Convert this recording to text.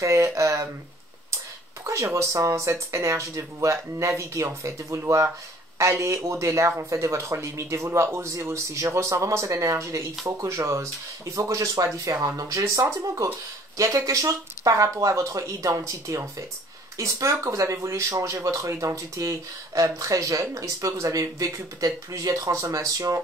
Pourquoi je ressens cette énergie de vouloir naviguer en fait, de vouloir aller au-delà en fait de votre limite, de vouloir oser aussi? Je ressens vraiment cette énergie de il faut que j'ose, il faut que je sois différente. Donc j'ai le sentiment qu'il y a quelque chose par rapport à votre identité en fait. Il se peut que vous avez voulu changer votre identité très jeune. Il se peut que vous avez vécu peut-être plusieurs transformations.